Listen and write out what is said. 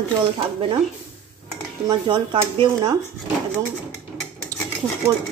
জল থাকবে না, তোমার জল কাটবেও না এবং খুব।